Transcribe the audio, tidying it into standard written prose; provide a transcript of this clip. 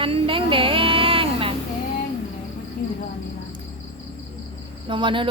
แดงๆ นะ แดงๆ เลยก็ชื่อเท่านี้นะ ลองว่าเนอะ